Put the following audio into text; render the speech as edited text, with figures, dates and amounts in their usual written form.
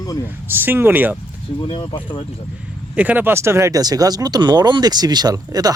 সিঙ্গোনিয়া। সিঙ্গোনিয়া 5টা ভ্যারাইটি আছে। এখানে 5টা ভ্যারাইটি আছে। গাছগুলো তো নরম দেখছি বিশাল, এটা।